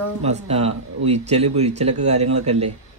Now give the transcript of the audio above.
ഉഴിച്ചല് പിഴിച്ചലൊക്കെ കാര്യങ്ങളൊക്കെ അല്ലേ?